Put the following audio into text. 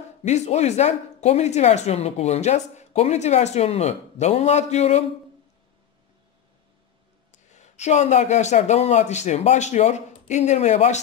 Biz o yüzden Community versiyonunu kullanacağız. Community versiyonunu download diyorum. Şu anda arkadaşlar, download işlemi başlıyor. İndirmeye başladı.